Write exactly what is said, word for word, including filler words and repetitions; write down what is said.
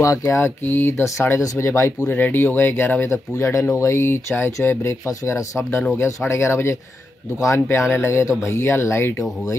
हुआ क्या कि दस साढ़े दस बजे भाई पूरे रेडी हो गए, ग्यारह बजे तक पूजा डन हो गई, चाय चॉय ब्रेकफास्ट वगैरह सब डन हो गया। साढ़े ग्यारह बजे दुकान पे आने लगे तो भैया लाइट हो गई।